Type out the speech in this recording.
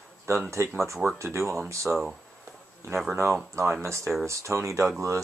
Doesn't take much work to do them, so you never know. No, I missed Harris. Toney Douglas.